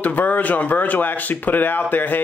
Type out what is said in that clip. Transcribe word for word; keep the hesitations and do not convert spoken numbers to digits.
To Virgil, and Virgil actually put it out there, hey,